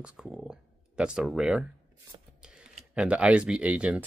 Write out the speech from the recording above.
Looks cool. That's the rare. And the ISB agent.